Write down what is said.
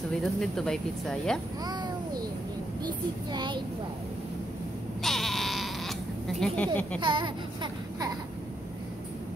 So we don't need to buy pizza, yeah? Oh, this is right way.